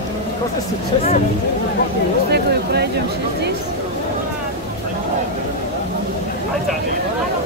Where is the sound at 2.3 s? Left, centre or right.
Right.